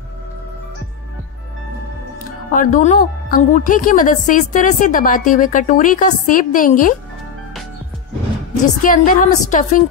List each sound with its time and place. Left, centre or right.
2.5 s a woman's voice: left
8.8 s a woman's voice: left